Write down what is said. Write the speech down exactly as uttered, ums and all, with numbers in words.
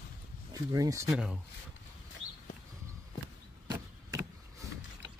Doing snow.